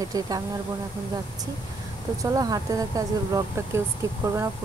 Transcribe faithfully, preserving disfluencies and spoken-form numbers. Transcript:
হেঁটে হেঁটে আমি আর বোন এখন যাচ্ছি। তো চলো হাঁটতে থাকতে আজকের ব্লগটা কেউ স্কিপ করবে না।